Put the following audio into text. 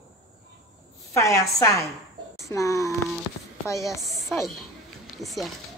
Faya sai. Dis na faya sai. Dis ya.